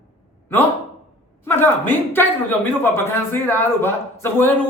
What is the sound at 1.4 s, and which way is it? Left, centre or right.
A man's voice, centre.